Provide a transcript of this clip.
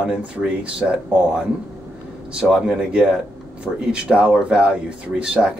And 3 set on. So I'm going to get, for each dollar value, 3 seconds.